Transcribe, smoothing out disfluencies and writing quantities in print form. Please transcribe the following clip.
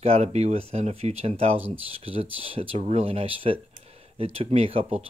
Got to be within a few 10 thousandths because it's a really nice fit. It took me a couple